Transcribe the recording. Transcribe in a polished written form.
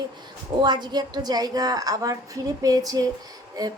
ও আজকে একটা জায়গা আবার ফিরে পেয়েছে।